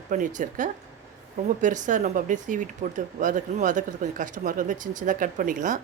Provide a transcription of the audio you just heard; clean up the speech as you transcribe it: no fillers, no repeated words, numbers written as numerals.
பண்ணி வச்சுருக்கேன். ரொம்ப பெருசாக நம்ம அப்படியே சீவிட்டு போட்டு வதக்கணும், வதக்கிறது கொஞ்சம் கஷ்டமாக இருக்கும். அது மாதிரி சின்ன சின்னதாக கட் பண்ணிக்கலாம்.